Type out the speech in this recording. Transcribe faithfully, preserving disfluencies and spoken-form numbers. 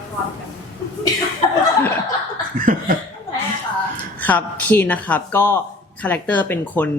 ครับคีนนะครับก็ character เป็นคน